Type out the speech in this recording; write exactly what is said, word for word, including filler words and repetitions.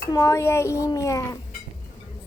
Moje imię.